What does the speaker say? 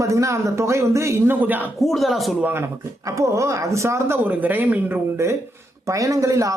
பார்த்தீங்கன்னா அந்த தொகை வந்து இன்னும் கொஞ்சம் கூடுதலாக சொல்லுவாங்க நமக்கு. அப்போது அது சார்ந்த ஒரு விரயம் இன்று உண்டு. பயணங்களில்.